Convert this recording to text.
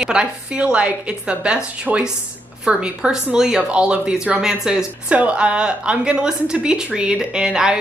But I feel like it's the best choice for me personally of all of these romances. So I'm gonna listen to Beach Read, and I